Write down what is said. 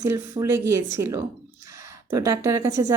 ফুলে গিয়েছিল। তো ডাক্তারের কাছে।